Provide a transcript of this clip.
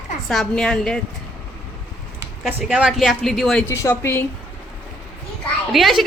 साबणे आणलेत. कशी काय वाटली आपली दिवाळीची शॉपिंग रियाशी?